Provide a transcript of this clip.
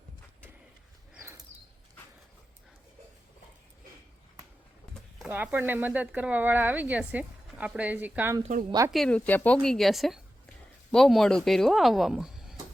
તો આપણને મદદ કરવાવાળા આવી ગયા છે. આપણે હજી કામ થોડુંક બાકી રહ્યું ત્યાં પોગી ગયા છે. બહુ મોડું કર્યું હો આવવામાં.